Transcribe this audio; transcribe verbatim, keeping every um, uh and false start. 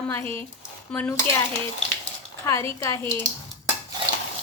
आहे, मनुके आहेत, खारीक आहे.